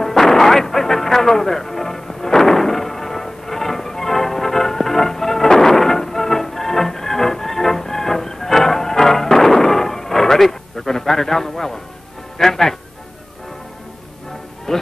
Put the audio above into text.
All right, place that cannon over there. All ready? They're going to batter down the well on us. Stand back.